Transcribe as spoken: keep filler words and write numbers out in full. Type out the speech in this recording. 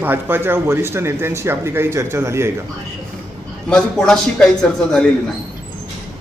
भाजपाच्या वरिष्ठ नेत्यांशी आपली काही चर्चा झाली आहे का? माझी कोणाशी काही चर्चा झालेली नाही.